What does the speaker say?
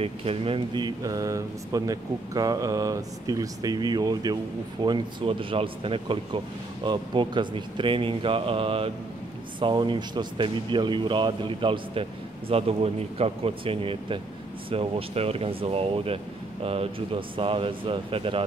Kelmendi. Gospodine Kuka, stigli ste i vi ovdje u Fojnicu, održali ste nekoliko pokaznih treninga. Sa onim što ste vidjeli, uradili, da li ste zadovoljni, kako ocjenjujete sve ovo što je organizovao ovdje Judo Savez, Federacija?